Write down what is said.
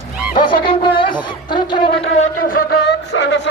The second place, 3 kilometer walking for girls under.